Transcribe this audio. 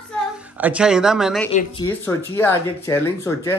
अच्छा ना, मैंने एक चीज सोची है आज, एक चैलेंज सोचा है।